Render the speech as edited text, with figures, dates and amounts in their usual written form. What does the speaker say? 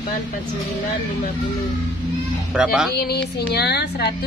49, 50. Berapa? Jadi ini isinya 100.